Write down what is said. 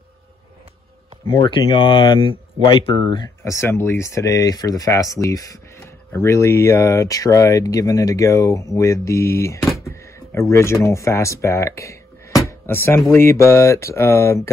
I'm working on wiper assemblies today for the Fastleaf. I really tried giving it a go with the original Fastback assembly, but got